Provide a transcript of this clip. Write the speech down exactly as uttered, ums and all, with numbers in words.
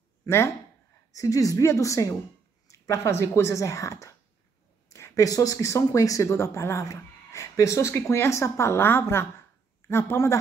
né? Se desvia do Senhor para fazer coisas erradas. Pessoas que são conhecedoras da palavra, pessoas que conhecem a palavra na palma da